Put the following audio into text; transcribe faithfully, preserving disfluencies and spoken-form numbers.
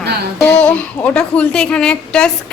তো ওটা খুলতে এখানে একটা।